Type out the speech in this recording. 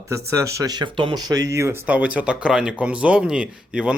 Це ще в тому, що її ставиться отак краніком зовні, і вона.